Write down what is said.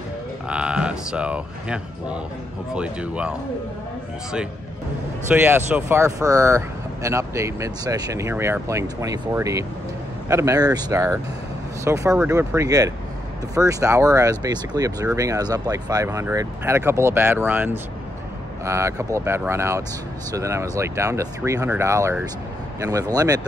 So yeah, we'll hopefully do well. We'll see. So yeah, so far for an update mid-session, here we are playing 2040 at Ameristar. So far we're doing pretty good. The first hour I was basically observing, I was up like 500, had a couple of bad runs, a couple of bad runouts. So then I was like down to $300. And with limit, the